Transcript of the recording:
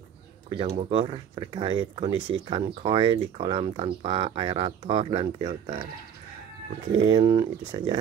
Kujang Bogor terkait kondisi ikan koi di kolam tanpa aerator dan filter. Mungkin itu saja.